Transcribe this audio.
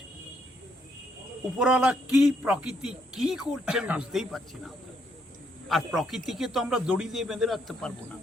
উপরওয়ালা কি প্রকৃতি কি করছেন বুঝতেই পারছি না। আর প্রকৃতিকে তো আমরা দড়ি দিয়ে বেঁধে রাখতে পারবো না।